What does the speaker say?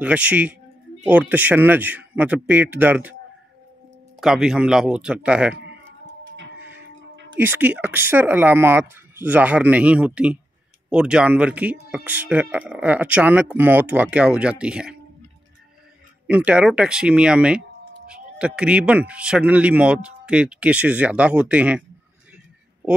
गशी और तशन्नुज मतलब पेट दर्द का भी हमला हो सकता है। इसकी अक्सर अलामात ज़ाहिर नहीं होती और जानवर की अचानक मौत वाक़ हो जाती है। इंटेरोटॉक्सीमिया में तकरीबन सडनली मौत के केसेस ज़्यादा होते हैं। और।